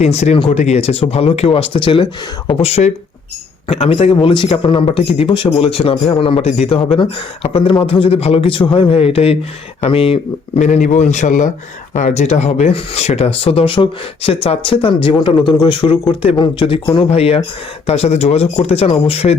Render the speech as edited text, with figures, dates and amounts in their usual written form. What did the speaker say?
Incident ঘটে গিয়েছে। So ভালো কেউ আসতে চাইলে অবশ্যই, আমি তাকে বলেছি কি আপনার নাম্বারটা কি দিব, সে বলেছে না ভাই আমার নাম্বারটা দিতে হবে না, আপনাদের মাধ্যমে যদি ভালো কিছু হয় ভাই এটাই আমি মেনে নিব ইনশাল্লাহ, আর যেটা হবে সেটা। সো দর্শক, সে চাচ্ছে তার জীবনটা নতুন করে শুরু করতে, এবং যদি কোনো ভাইয়া তার সাথে যোগাযোগ করতে চান অবশ্যই।